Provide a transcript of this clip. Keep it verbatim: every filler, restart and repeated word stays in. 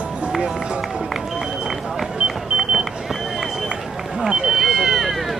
Do we have a chance to get anything in the